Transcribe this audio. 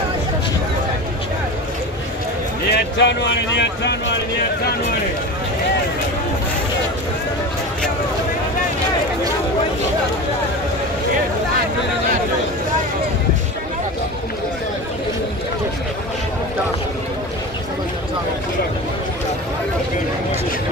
500 wale, 500 wale, 500 wale.